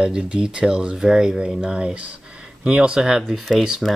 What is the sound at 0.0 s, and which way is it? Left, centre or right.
Speech, centre.